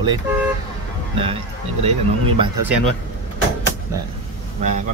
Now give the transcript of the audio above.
Lên. Đấy, những cái đấy là nó nguyên bản theo xe luôn. Đấy. Và con.